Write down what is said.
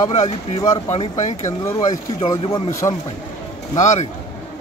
ଭାବରେ ଆଜି ପିଇବାର ପାଣି ପାଇଁ କେନ୍ଦ୍ରରୁ ଆସିଛି ଜଳଜୀବନ ମିଶନ ପାଇଁ ନାଁରେ।